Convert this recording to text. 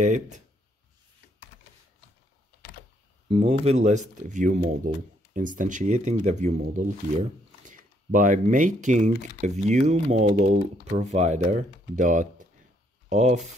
Movie list view model, instantiating the view model here by making a view model provider dot of.